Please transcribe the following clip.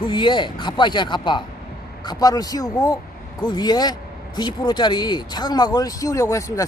그 위에 갑바 있잖아요. 갑바를 씌우고 그 위에 90%짜리 차광막을 씌우려고 했습니다.